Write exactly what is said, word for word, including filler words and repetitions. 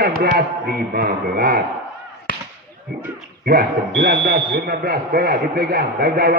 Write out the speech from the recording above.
Belas lima belas. Ya, sembilan belas lima belas, bola dipegang dari.